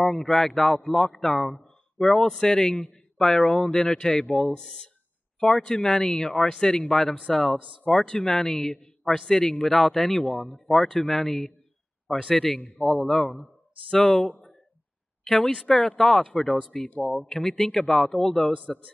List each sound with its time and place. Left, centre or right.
0.0 s a man's voice: centre
7.8 s a man's voice: left
13.8 s a man's voice: centre
16.0 s a man's voice: centre